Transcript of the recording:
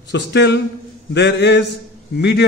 So still there is medial.